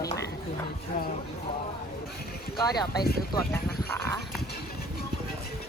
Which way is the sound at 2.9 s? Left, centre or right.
Left.